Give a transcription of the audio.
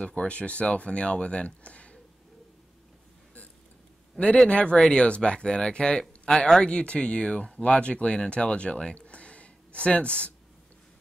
Of course, yourself and the all within. They didn't have radios back then, okay? I argue to you logically and intelligently. Since